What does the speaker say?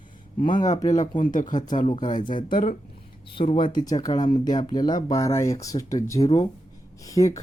मग आपल्याला कोणतं खत चालू करायचं आहे? तर सुरुवातीच्या काळामध्ये आपल्याला 12-61-0 हे.